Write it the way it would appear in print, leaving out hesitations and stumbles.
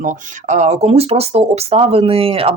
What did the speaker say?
Комусь просто обставини.